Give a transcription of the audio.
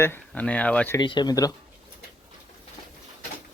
અને આ વાછડી છે મિત્રો.